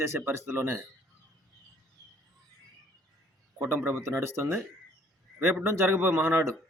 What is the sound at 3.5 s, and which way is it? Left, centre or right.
Speech, right.